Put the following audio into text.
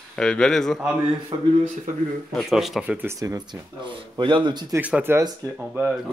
Elle est balèze, hein. Ah mais fabuleux, c'est fabuleux. Attends, je t'en fais tester une autre. Tiens. Ah ouais. Regarde le petit extraterrestre qui est en bas à gauche.